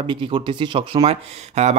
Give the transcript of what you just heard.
বিক্রি করতেছি সবসময়।